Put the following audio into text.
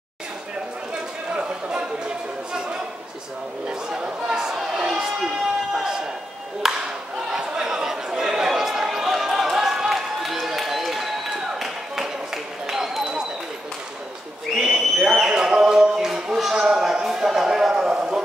Les sabates de l'estiu passat que havia donat a la Berna aquesta i li he donat a ell. Aquest estiu no estat ni de conya, fins a l'estiu que ve. Kit de Ángel Aguado, quien impulsa la quinta carrera para el fútbol.